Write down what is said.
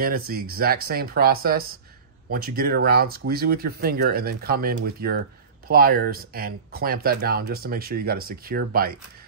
Again, it's the exact same process. Once you get it around, squeeze it with your finger and then come in with your pliers and clamp that down just to make sure you got a secure bite.